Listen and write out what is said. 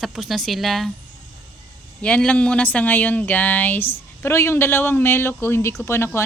Tapos na sila. Yan lang muna sa ngayon, guys. Pero yung dalawang melo ko, hindi ko pa nakuha.